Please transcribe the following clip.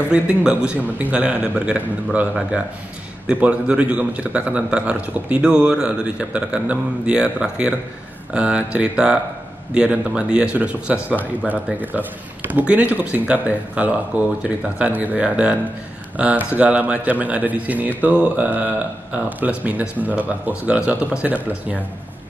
Everything bagus, yang penting kalian ada bergerak dan berolahraga. Di pola tidur dia juga menceritakan tentang harus cukup tidur. Lalu di chapter ke-6 dia terakhir cerita dia dan teman dia sudah sukses lah ibaratnya gitu. Buku ini cukup singkat ya kalau aku ceritakan gitu ya, dan segala macam yang ada di sini itu plus minus menurut aku. Segala sesuatu pasti ada plusnya.